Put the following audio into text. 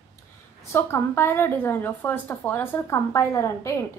So compiler డిజైన్లో first of all అసలు compiler అంటే ఏంటి?